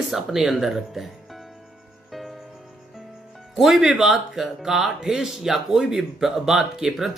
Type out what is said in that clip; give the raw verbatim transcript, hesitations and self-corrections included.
अपने अंदर रखता है। कोई भी बात का ठेस या कोई भी बात के प्रति।